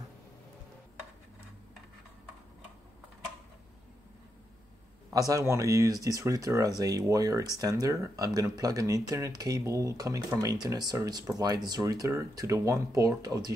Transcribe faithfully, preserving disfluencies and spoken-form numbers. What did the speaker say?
As I want to use this router as a wire extender, I'm gonna plug an internet cable coming from my internet service provider's router to the one port of the